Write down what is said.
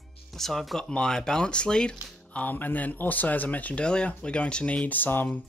So I've got my balance lead, and then also, as I mentioned earlier, we're going to need some